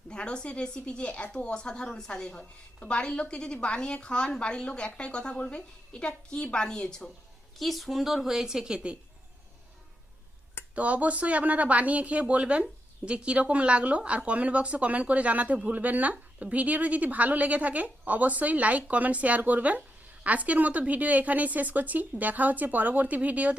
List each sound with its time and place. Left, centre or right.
0.1 s a woman's voice: centre
7.6 s a woman's voice: centre
10.8 s a woman's voice: right